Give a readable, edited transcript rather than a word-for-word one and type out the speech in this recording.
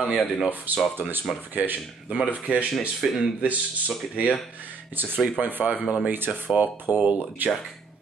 Finally had enough, so I've done this modification. The modification is fitting this socket here. It's a 3.5mm 4-pole jack.